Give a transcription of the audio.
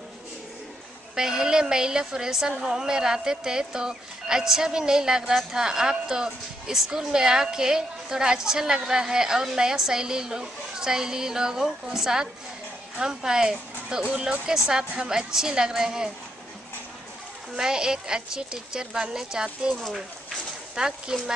पहले महिला फॉरेशन होम में रहते थे तो अच्छा भी नहीं लग रहा था, अब तो स्कूल में आके थोड़ा अच्छा लग रहा है और नया शैली लोगों को साथ हम पाए तो उन लोग के साथ हम अच्छी लग रहे हैं। मैं एक अच्छी टीचर बनने चाहती हूँ ताकि मैं।